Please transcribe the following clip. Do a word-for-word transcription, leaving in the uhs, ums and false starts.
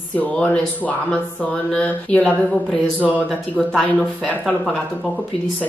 Su Amazon. Io l'avevo preso da Tigotà in offerta, l'ho pagato poco più di sette.